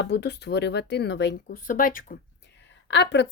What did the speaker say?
Буду створювати новеньку собачку. А про